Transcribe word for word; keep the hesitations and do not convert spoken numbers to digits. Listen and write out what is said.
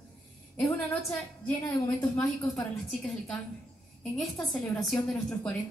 Es una noche llena de momentos mágicos para las chicas del C A N en esta celebración de nuestros cuarenta.